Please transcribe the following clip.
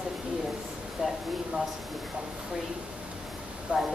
It is that we must become free by